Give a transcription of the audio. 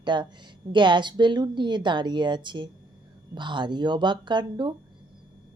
একটা gas balloon নিয়ে দাঁড়িয়ে আছে। ভারী অবাক কাণ্ড।